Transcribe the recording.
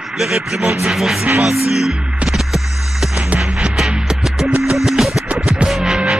Les réprimandes se font si faciles.